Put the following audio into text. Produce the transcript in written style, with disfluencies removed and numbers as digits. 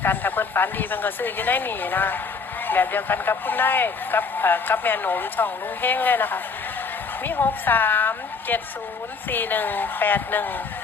กันถ้าเพิ่นฝันดีเพิ่นก็ซื้ออยู่ในนี่นะคะแบบเดียวกันกับคุณนายกับแม่หนมช่องลุงเฮงเลยนะคะ มี63 70 41 81